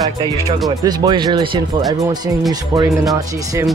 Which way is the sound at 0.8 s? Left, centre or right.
Centre.